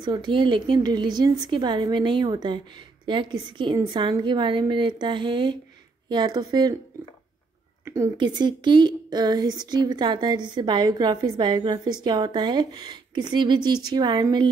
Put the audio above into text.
होती है, लेकिन रिलीजन्स के बारे में नहीं होता है, या किसी के इंसान के बारे में रहता है, या तो फिर किसी की हिस्ट्री बताता है, जैसे बायोग्राफीज। बायोग्राफीज क्या होता है, किसी भी चीज़ के बारे में।